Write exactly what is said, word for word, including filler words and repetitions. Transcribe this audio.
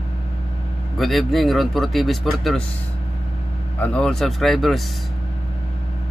Good evening, Ron Pro T V supporters and all subscribers.